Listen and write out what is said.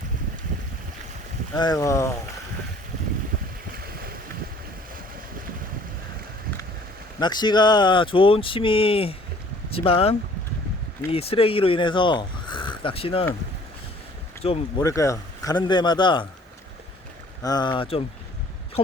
아이고. 낚시가 좋은 취미지만 이 쓰레기로 인해서 낚시는 좀 뭐랄까요, 가는 데마다 좀.